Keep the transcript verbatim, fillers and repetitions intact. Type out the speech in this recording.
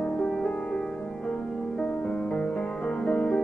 (no speech)